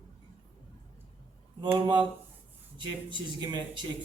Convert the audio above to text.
Normal cep çizgimi çekiyorum.